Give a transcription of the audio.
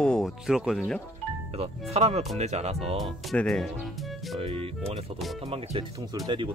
들었거든요. 그래서 사람을 겁내지 않아서 네네. 저희 공원에서도 뭐 탐방객들 뒤통수를 때리고.